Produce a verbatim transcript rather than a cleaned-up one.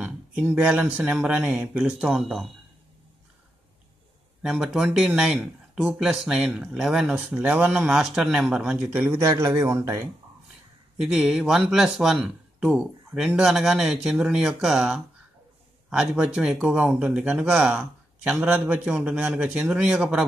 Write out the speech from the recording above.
Imbalance number అని పిలుస్తూ ఉంటాం. Number twenty nine two plus nine eleven వస్తుంది. Eleven master number, మంచి తెలివితేటలు అవి ఉంటాయి. ఇది one plus one two, రెండు అనగానే చంద్రుని యొక్క ఆధిపత్యం ఎక్కువగా ఉంటుంది కనుక, చంద్రాధిపత్యం ఉంటుంది కనుక చంద్రుని యొక్క ప్రభావం.